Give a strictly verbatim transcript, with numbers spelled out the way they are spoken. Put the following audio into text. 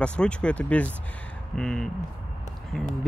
Рассрочку, это без.